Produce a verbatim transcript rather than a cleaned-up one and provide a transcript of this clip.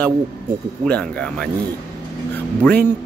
Wo okukula ng'amanyi. Brain.